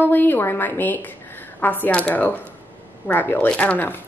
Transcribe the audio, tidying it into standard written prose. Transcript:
Or I might make Asiago ravioli. I don't know.